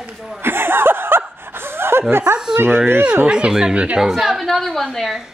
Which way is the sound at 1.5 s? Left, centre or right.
Right.